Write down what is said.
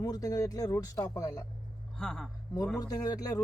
3 ತಿಂಗಳ root stop ಆಗಲ್ಲ. ಹಾಂ ಹಾಂ 3 3 ತಿಂಗಳ.